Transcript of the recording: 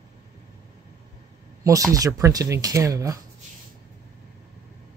Most of these are printed in Canada.